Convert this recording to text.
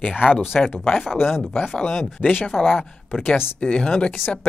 Errado ou certo? Vai falando, vai falando, deixa falar, porque errando é que se aprende.